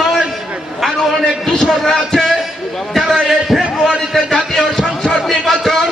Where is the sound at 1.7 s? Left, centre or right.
Centre.